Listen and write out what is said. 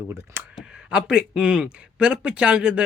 விடு. அப்படி பிறப்புச் சான்றிதழ்.